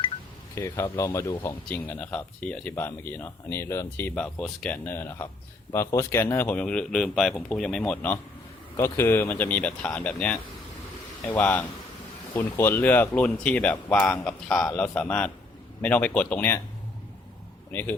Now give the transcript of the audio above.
โอเคครับ เรามาดูของจริงกันนะครับ ที่อธิบายเมื่อกี้เนาะอันนี้เริ่มที่ barcode scanner นะครับ barcode scanner ผมยังลืมไปผมพูดยังไม่หมดเนาะ ก็คือมันจะมีแบบฐานแบบเนี้ย ให้วาง คุณควรเลือกรุ่นที่แบบวางกับฐานแล้วสามารถไม่ต้องไปกดตรงเนี้ย ตรงนี้คือ